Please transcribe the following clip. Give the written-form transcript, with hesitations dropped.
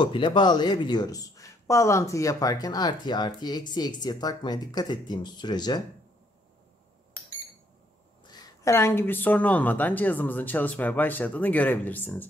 Ile bağlayabiliyoruz. Bağlantıyı yaparken artıya artıya, eksi eksiye takmaya dikkat ettiğimiz sürece herhangi bir sorun olmadan cihazımızın çalışmaya başladığını görebilirsiniz.